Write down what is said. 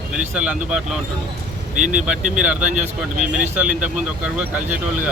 మినిస్టర్లు అందుబాటులో ఉంటుండ్రు. దీన్ని బట్టి మీరు అర్థం చేసుకోండి, మీ మినిస్టర్లు ఇంతకుముందు ఒక్కరు కూడా కలిసేటోళ్ళు.